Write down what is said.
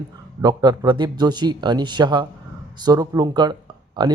Doctor Pradeep Joshi, Anish Shah, Swaroop Lunkad, Anil.